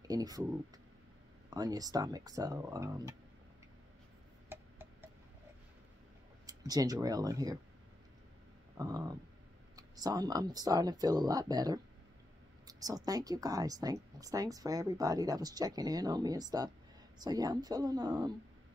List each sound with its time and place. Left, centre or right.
0.1 s a woman's voice: centre
1.5 s a woman's voice: centre
4.5 s a sound: centre
6.4 s speech: centre
8.7 s a woman's voice: centre